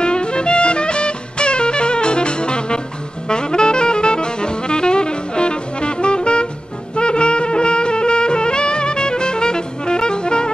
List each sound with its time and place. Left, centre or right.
0.0 s music: left
3.3 s saxophone: left
7.0 s music: left